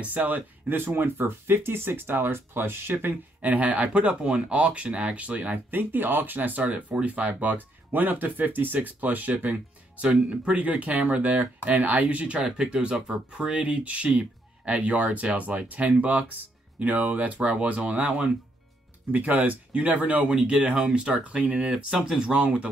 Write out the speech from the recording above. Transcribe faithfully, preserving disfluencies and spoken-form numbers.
Sell it. And this one went for fifty-six dollars plus shipping, and I put up on auction actually, and I think the auction I started at forty-five bucks, went up to fifty-six plus shipping. So pretty good camera there, and I usually try to pick those up for pretty cheap at yard sales, like ten bucks. You know, that's where I was on that one, because you never know when you get it home, you start cleaning it, if something's wrong with the